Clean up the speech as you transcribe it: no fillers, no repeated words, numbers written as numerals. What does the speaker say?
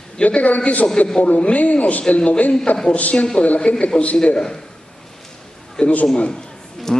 Yo te garantizo que por lo menos el 90% de la gente considera que no son malos.